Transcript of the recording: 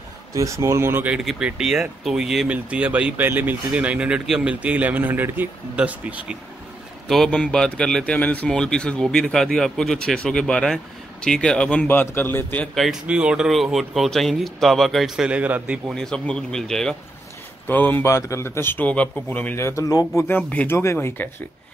तो ये small monocyte की पेटी है, तो ये मिलती है भाई, पहले मिलती थी 900 की, अब मिलती है 1100 की 10 पीस की। तो अब हम बात कर लेते हैं, मैंने स्मॉल पीसेस वो भी दिखा दिया आपको जो 600 के 12 हैं, ठीक है। अब हम बात कर लेते हैं, काइट्स भी ऑर्डर हो जाएंगी, तावा काइट से लेकर आधी पोनी सब कुछ मिल जाएगा। तो अब हम बात कर लेते हैं, स्टॉक आपको पूरा मिल जाएगा। तो लोग पूछते हैं आप भेजोगे भाई कैसे?